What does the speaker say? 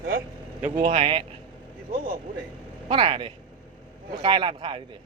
ฮะ เดี๋ยวกูให้ สิโทรบอกผู้ใด หัวหน้าดิ มาขายร้านค้าอยู่ดิ